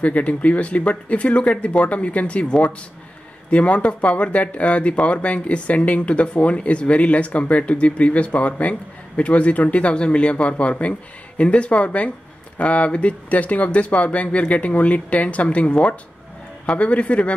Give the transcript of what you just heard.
We are getting previously. But if you look at the bottom, you can see watts. The amount of power that the power bank is sending to the phone is very less compared to the previous power bank, which was the 20,000 milliamp hour power bank. In this power bank, with the testing of this power bank, we are getting only 10 something watts. However, if you remember